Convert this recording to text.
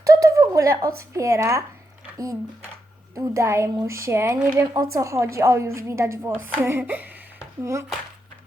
Kto to w ogóle otwiera i udaje mu się? Nie wiem, o co chodzi. O, już widać włosy.